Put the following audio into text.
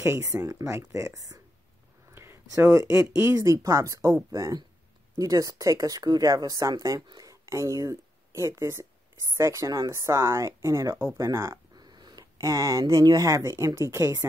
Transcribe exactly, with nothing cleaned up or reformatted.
casing like this. So it easily pops open. You just take a screwdriver or something and you hit this section on the side and it'll open up. And then you have the empty casing.